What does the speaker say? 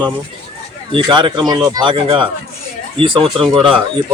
ఈ కార్యక్రమంలో భాగంగా ఈ సంవత్సరం కూడా ఈ